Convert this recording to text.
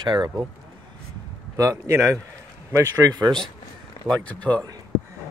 Terrible. But, you know, most roofers like to put